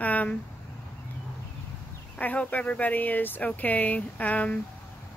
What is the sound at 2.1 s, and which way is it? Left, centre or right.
Speech, left.